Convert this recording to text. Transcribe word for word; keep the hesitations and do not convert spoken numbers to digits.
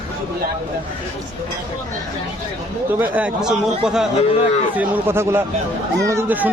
তবে আহ, কিছু মূল কথা বলে রাখতেছি, মূল কথাগুলা মনোযোগ দিয়ে শুনবেন।